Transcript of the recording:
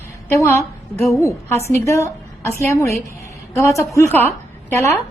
तेव्हा गहू हा स्निग्ध असल्यामुळे गव्हाचा फुलका त्याला.